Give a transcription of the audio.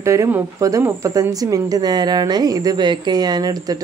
ഒരു 30-35 മിനിറ്റ് നേരമാണ് ഇത് ബേക്ക് ചെയ്യാനെടുത്തിട്ട്.